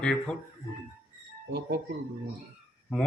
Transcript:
1.5 foot উঠবে। ক foot উঠবে?